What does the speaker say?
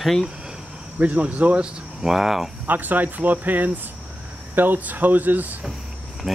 Paint, original exhaust. Wow. Oxide floor pans, belts, hoses.